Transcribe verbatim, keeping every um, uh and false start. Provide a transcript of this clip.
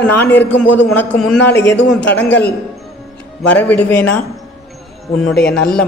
நான் இருக்கும்போது உனக்கு முன்னால் எதுவும் தடங்கல் வரவிடுவேனா? உன்னுடைய நல்ல